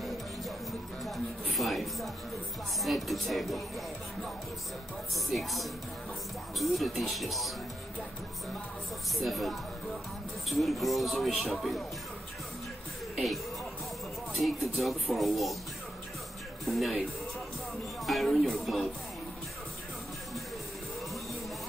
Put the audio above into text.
5. Set the table. 6. Do the dishes. 7. Do the grocery shopping. 8. Take the dog for a walk. 9. Iron your clothes.